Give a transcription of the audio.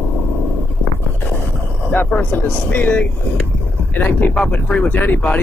That person is speeding, and I can keep up with pretty much anybody.